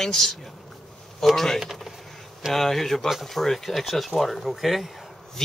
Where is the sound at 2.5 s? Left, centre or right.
Centre.